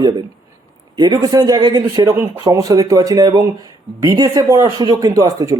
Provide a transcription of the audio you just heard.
যাবেন। এডুকেশনের জায়গায় কিন্তু সেরকম সমস্যা দেখতে পাচ্ছি না এবং বিদেশে পড়ার সুযোগ কিন্তু আসতে চলেছে।